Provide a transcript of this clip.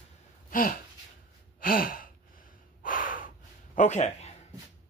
Okay.